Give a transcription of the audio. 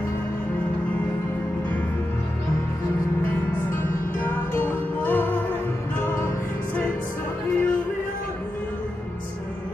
Da un mondo senza più violenza.